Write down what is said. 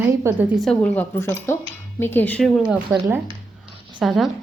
पद्धतीचा गूळ वापरू शकतो. मी केशरी गूळ वापरला आहे साधा.